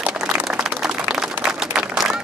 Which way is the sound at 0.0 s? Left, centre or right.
Centre.